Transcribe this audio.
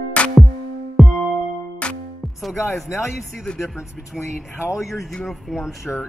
So guys, now you see the difference between how your uniform shirt